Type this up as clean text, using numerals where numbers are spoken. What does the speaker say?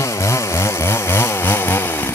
(no speech)